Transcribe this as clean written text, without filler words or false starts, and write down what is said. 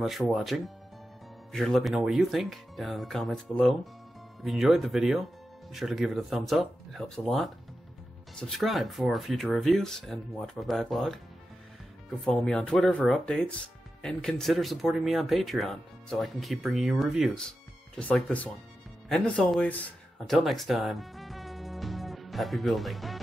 Much for watching. Be sure to let me know what you think down in the comments below. If you enjoyed the video, be sure to give it a thumbs up, it helps a lot. Subscribe for future reviews and watch my backlog. Go follow me on Twitter for updates, and consider supporting me on Patreon so I can keep bringing you reviews, just like this one. And as always, until next time, happy building.